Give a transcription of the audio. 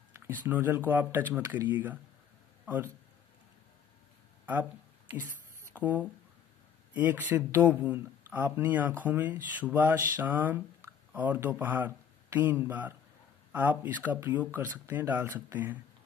इस नोजल को आप टच मत करिएगा और आप इसको 1 से 2 बूंद अपनी आंखों में सुबह, शाम और दोपहर 3 बार आप इसका प्रयोग कर सकते हैं, डाल सकते हैं।